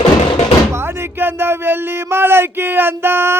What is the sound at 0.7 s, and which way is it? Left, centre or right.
Speech, right.